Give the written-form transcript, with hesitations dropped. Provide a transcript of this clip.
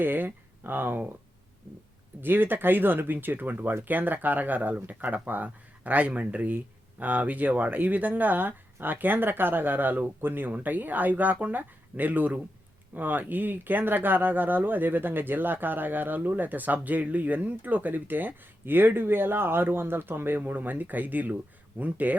జీవిత ఖైదు అనిపించేటువంటి వాళ్ళు కేంద్ర కారాగారాలు ఉంటాయి. కడప, రాజమండ్రి, విజయవాడ, ఈ విధంగా కేంద్ర కారాగారాలు కొన్ని ఉంటాయి. అవి కాకుండా నెల్లూరు, ఈ కేంద్ర కారాగారాలు, అదేవిధంగా జిల్లా కారాగారాలు, లేకపోతే సబ్ జైళ్ళు, ఇవన్నింటిలో కలిపితే 7,693 మంది ఖైదీలు ఉంటే.